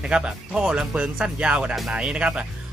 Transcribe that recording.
นะครับท่อรังเพลิงสั้นยาวขนาดไหนนะครับ